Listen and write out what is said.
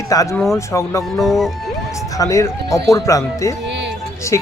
তাজমহল সংলগ্ন স্থানের অপর প্রান্তে।